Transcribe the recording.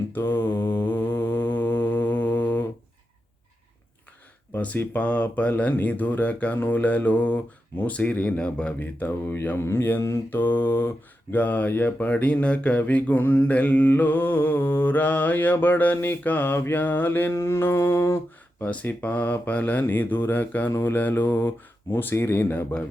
ఎంతో. పసిపాపల నిదుర కనులలో ముసిరిన భవితవ్యం ఎంతో, గాయపడిన కవి గుండెల్లో రాయబడని కావ్యాలెన్నో. పసిపాపల నిదుర కనులలో ముసిరిన భవి.